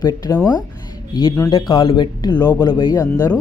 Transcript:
పెట్టడము, ఈ నుండే కాలు పెట్టి లోపల పోయి అందరూ.